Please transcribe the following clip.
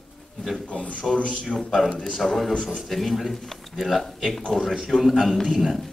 Del Consorcio para el Desarrollo Sostenible de la Ecorregión Andina.